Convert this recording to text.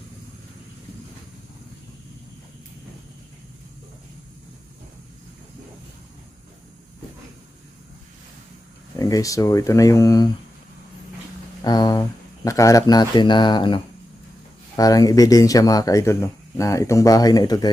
Ayan guys, so ito na yung nakalap natin na ano, parang ebidensya mga ka-idol, no, na itong bahay na ito guys.